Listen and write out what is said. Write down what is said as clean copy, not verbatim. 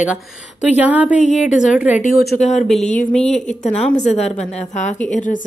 तो यहाँ पे ये डेजर्ट रेडी हो चुका है और बिलीव में ये इतना मज़ेदार बना था कि।